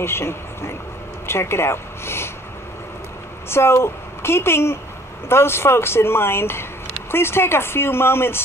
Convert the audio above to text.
Check it out. So, keeping those folks in mind, please take a few moments.